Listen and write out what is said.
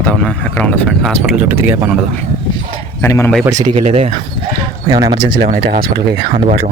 వాతావరణం ఎక్కడ ఉండదు ఫ్రెండ్స్. హాస్పిటల్ చుట్టూ తిరిగే పని ఉండదు. కానీ మనం భయపడి సిటీకి వెళ్ళేదే ఏమైనా ఎమర్జెన్సీలు ఏమైనా అయితే హాస్పిటల్కి అందుబాటులో.